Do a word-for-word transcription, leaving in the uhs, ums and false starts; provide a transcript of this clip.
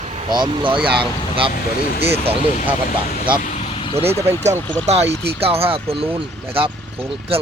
พร้อมล้อยางนะครับ ตัวนี้อยู่ที่ สองหมื่นห้าพัน บาทนะครับ ตัวนี้จะเป็นเครื่องคูโบต้า อี ที เก้าสิบห้า ตัวนูนนะครับโครงเครื่อง